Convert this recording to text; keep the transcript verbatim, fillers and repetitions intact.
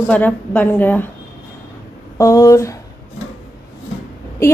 बर्फ़ बन गया। और।